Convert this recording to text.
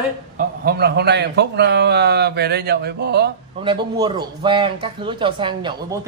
Hôm nay Phúc nó về đây nhậu với bố. Hôm nay bố mua rượu vang các thứ cho sang nhậu với bố.